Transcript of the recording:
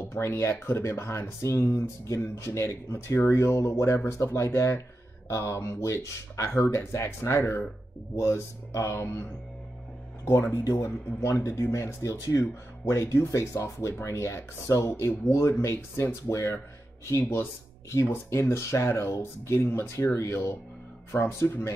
Brainiac could have been behind the scenes getting genetic material or whatever and stuff like that. Which I heard that Zack Snyder was going to be doing, wanted to do Man of Steel 2, where they do face off with Brainiac. So it would make sense where he was in the shadows getting material from Superman.